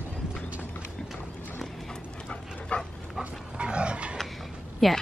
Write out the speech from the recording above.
Yeah,